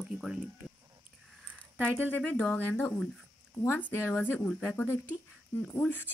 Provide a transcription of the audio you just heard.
কি করে লিখবে? টাইটেল দেবে Dog and the Wolf. Once there was a wolf, একদা একটি উলফ।